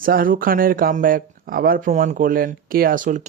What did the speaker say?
শাহরুখ খানের কামব্যাক আবার প্রমাণ করলেন কে আসল।